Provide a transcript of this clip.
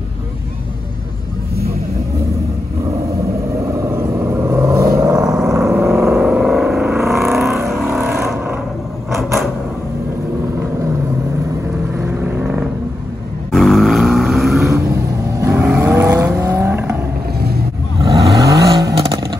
(no speech)